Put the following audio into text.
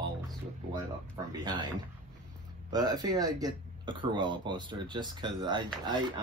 With the light up from behind. But I figured I'd get a Cruella poster just because I